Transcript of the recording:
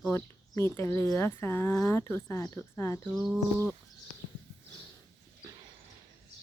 อด มีแต่เหลือสาธุสาธุสาธุ